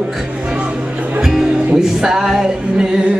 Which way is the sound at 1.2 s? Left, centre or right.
Centre.